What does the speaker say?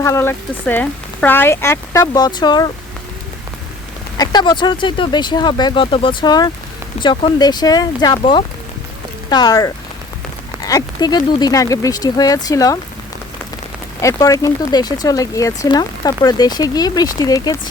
ভালো লাগতেছে। প্রায় একটা বছর চাইতেও বেশি হবে। গত বছর যখন দেশে যাব তার 1 থেকে 2 দিন আগে বৃষ্টি হয়েছিল, এরপরে কিন্তু দেশে চলে গিয়েছিলাম। তারপরে দেশে গিয়ে বৃষ্টি দেখেছি।